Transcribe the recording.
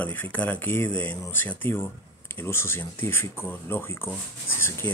Calificar aquí de enunciativo el uso científico, lógico, si se quiere.